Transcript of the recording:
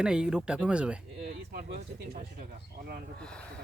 এই রোগটা কমে যাবে। স্মার্ট বয় হচ্ছে 380 টাকা, অলরাউন্ডার 400 টাকা।